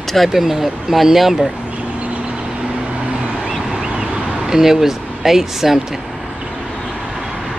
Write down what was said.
Type in my number, and it was 8 something.